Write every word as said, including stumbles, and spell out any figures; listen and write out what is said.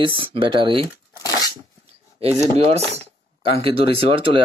Battery. এই যে viewers, কাঙ্ক্ষিত রিসিভার চলে।